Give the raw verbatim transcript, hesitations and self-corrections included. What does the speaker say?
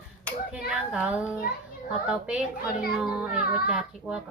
Tub thiab nyab nkawd ho tau peb qho li no es ua cas tsis ua.